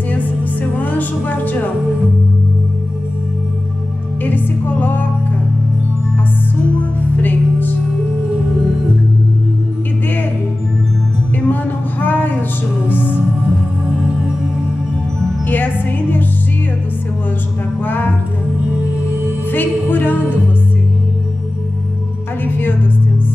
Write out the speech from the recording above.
Presença do seu anjo guardião. Ele se coloca à sua frente e dele emanam raios de luz. E essa energia do seu anjo da guarda vem curando você, aliviando as tensões.